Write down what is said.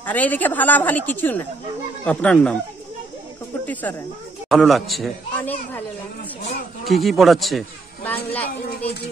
আর এইদিকে ভালা ভালি কিছু না। আপনার নাম? কুকুরটি সরেন। ভালো লাগছে? অনেক ভালো লাগছে। কি কি পড়াচ্ছে? বাংলা, ইংরেজি।